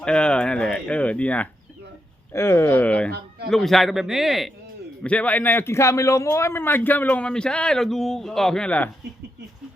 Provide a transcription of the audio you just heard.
เออ นั่นแหละ เออ ดีนะ เออ ลูกผู้ชายต้องแบบนี้ ไม่ใช่ว่าไอ้นายกินข้าวไม่ลง โอ้ยไม่มากินข้าวไม่ลง มันไม่ใช่ เราดูออกใช่ไหมล่ะ